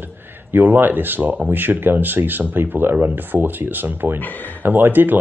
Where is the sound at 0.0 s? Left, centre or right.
Right.